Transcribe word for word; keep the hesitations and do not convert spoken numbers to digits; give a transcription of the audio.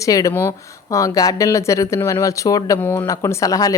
చేయడము, గార్డెన్లో జరుగుతున్నవని వాళ్ళు చూడడము, నాకు కొన్ని సలహాలు.